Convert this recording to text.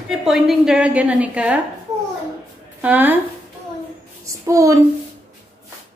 You're pointing there again, Anika? Spoon. Huh? Spoon. Spoon.